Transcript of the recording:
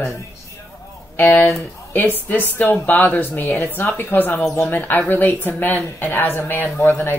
And this still bothers me, and it's not because I'm a woman. I relate to men and as a man more than I